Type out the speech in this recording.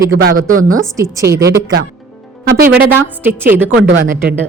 ഭാഗത്തും ഒന്ന് സ്റ്റിച്ച് ചെയ്തെടുക്കാം. അപ്പൊ ഇവിടെ ദാ സ്റ്റിച്ച് ചെയ്ത് കൊണ്ടുവന്നിട്ടുണ്ട്.